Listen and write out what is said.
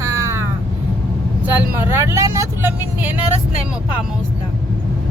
हा, चल मग, रडला ना तुला मी नेणारच नाही मग फार्म हाऊसला.